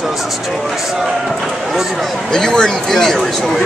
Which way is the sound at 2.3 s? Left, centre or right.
Centre.